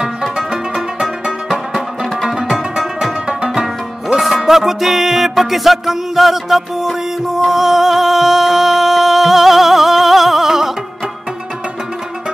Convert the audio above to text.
اوس به ګوتې پکې سکندر ته پورې نو.